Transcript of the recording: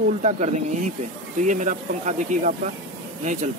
उल्टा कर देंगे यहीं पे, तो ये मेरा पंखा देखिएगा आपका नहीं चल।